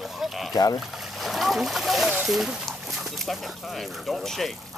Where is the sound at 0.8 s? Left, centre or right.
Centre.